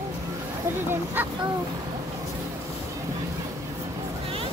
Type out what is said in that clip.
Put it in. Uh-oh.